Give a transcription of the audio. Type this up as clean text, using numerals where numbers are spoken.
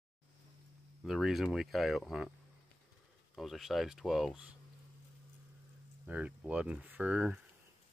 The reason we coyote hunt. Those are size 12s. There's blood and fur.